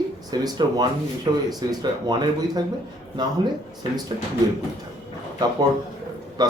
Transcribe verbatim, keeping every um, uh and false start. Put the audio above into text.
Semester one হিসেবে semester ওয়ানের বই থাকবে, না হলে সেমিস্টার টু এর বই থাকবে। তারপর। ক্লাস।